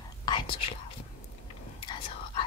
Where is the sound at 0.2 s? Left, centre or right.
Left.